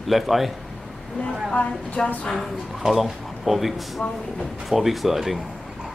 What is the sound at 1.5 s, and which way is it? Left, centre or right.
Speech, left.